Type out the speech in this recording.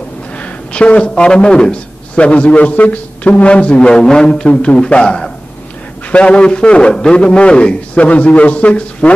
Choice Automotives, 706-210-1225. Fairway Ford, David Moye, 706-4.